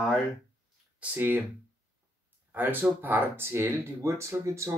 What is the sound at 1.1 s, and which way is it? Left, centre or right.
Speech, right.